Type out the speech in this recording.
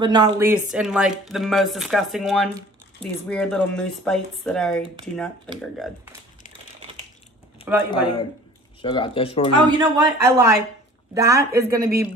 But not least, and like the most disgusting one, these weird little mousse bites that I do not think are good. What about you, buddy? All right. So I got this one. Oh, you know what? I lie. That is going to be